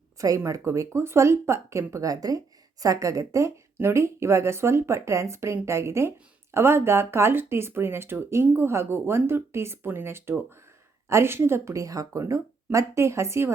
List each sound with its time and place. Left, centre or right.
0.2 s a woman's voice: right